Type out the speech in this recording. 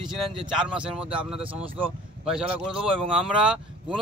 দিয়েছিলেন যে 4 মাসের মধ্যে আপনাদের সমস্ত ফয়সালা করে দেবো এবং আমরা কোনো।